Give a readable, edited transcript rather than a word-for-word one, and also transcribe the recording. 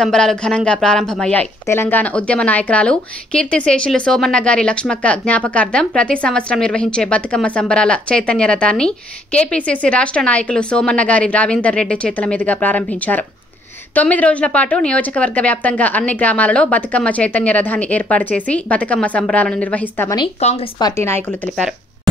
సంబరాలు ఘనంగా ప్రారంభమయ్యాయి. తెలంగాణ ఉద్యమ నాయకురాలు కీర్తిశేషులు సోమన్న గారి లక్ష్మక్క జ్ఞాపకార్థం ప్రతి సంవత్సరం నిర్వహించే బతుకమ్మ సంబరాల చైతన్య రథాన్ని కేపీసీసీ రాష్ట్ర నాయకులు సోమన్న గారి రవీందర్ రెడ్డి చేతుల మీదుగా ప్రారంభించారు. 9 రోజుల పాటు నియోజకవర్గ వ్యాప్తంగా అన్ని గ్రామాలలో బతుకమ్మ చైతన్య రథాన్ని ఏర్పాటు చేసి బతుకమ్మ సంబరాలను నిర్వహిస్తామని కాంగ్రెస్ పార్టీ నాయకులు తెలిపారు.